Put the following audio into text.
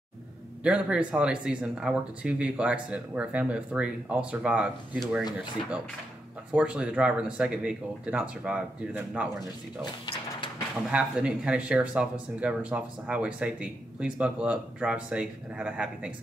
During the previous holiday season, I worked a two-vehicle accident where a family of three all survived due to wearing their seatbelts. Unfortunately, the driver in the second vehicle did not survive due to them not wearing their seatbelt. On behalf of the Newton County Sheriff's Office and Governor's Office of Highway Safety, please buckle up, drive safe, and have a happy Thanksgiving.